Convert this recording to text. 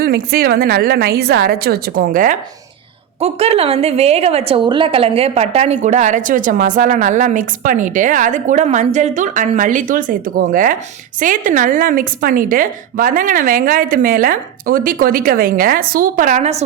மிக்சியில் வந்து நல்லா நைஸாக அரைச்சி வச்சுக்கோங்க. குக்கரில் வந்து வேக வச்ச உருளைக்கிழங்கு, பட்டாணி கூட அரைச்சி வச்ச மசாலா நல்லா மிக்ஸ் பண்ணிவிட்டு அது கூட மஞ்சள் தூள் அண்ட் மல்லித்தூள் சேர்த்துக்கோங்க. சேர்த்து நல்லா மிக்ஸ் பண்ணிவிட்டு வதங்கின வெங்காயத்து மேலே ஊற்றி கொதிக்க வைங்க. சூப்பரான.